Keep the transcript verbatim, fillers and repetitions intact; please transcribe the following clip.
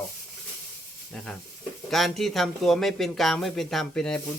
นะครับ การที่ทำตัวไม่เป็นกลางไม่เป็นธรรมเป็นอะไรผม